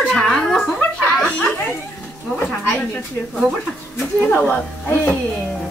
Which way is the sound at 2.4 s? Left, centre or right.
Centre.